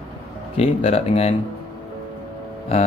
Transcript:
Okey, darab dengan